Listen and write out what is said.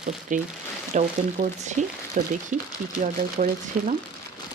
করতেই এটা ওপেন করছি। তো দেখি কী কী অর্ডার করেছিলাম।